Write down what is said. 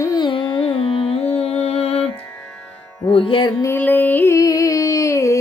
உயர்நிலை.